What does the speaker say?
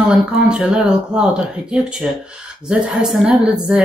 And country-level cloud architecture that has enabled the